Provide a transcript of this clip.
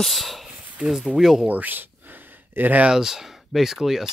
This is the Wheelhorse. It has basically a